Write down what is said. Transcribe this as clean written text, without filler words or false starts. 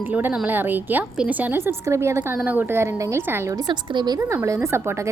നമ്മളെ അറിയിക്കുക. പിന്നെ ചാനൽ സബ്സ്ക്രൈബ് ചെയ്യാതെ കാണുന്ന കൂട്ടുകാരുണ്ടെങ്കിൽ ചാനലോട് സബ്സ്ക്രൈബ് ചെയ്ത് നമ്മളെ ഒന്ന് സപ്പോർട്ടൊക്കെ.